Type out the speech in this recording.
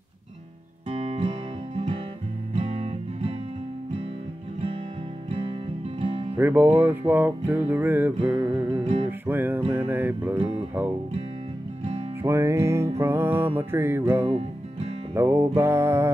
Three boys walk to the river, swim in a blue hole, swing from a tree row, but nobody.